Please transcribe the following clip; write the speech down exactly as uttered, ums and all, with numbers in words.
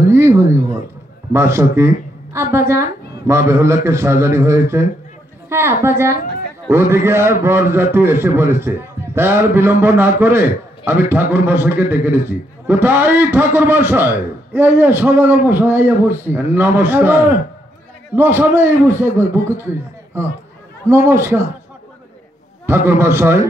হরি হরি বল। মা সখী। আব্বাজান। মা বেহুলাকে সাজানি হয়েছে? হ্যাঁ আব্বাজান। ওদিকে আর বরযাত্রী এসে পড়েছে, তাই আর বিলম্ব না করে আমি ঠাকুর মশাইকে ডেকে নিয়েছি। কোথায় ঠাকুর মশাই? এই যে সদাগর মশাই আইয়া পড়ছি। নমস্কার। নশানো এই পড়ছি একবার বুকুত করে। হ্যাঁ নমস্কার ঠাকুর মশাই।